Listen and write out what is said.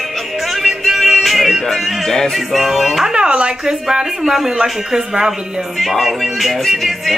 They got dancing going on. I know, like Chris Brown. This reminds me of like a Chris Brown video. Ballroom dancing.